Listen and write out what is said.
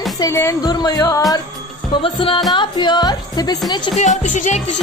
Selin durmuyor. Babasına ne yapıyor? Tepesine çıkıyor. Düşecek, düşecek.